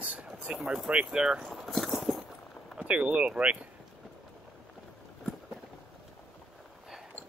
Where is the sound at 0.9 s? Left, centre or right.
Centre.